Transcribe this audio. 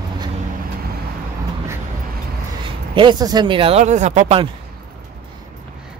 Este es el mirador de Zapopan.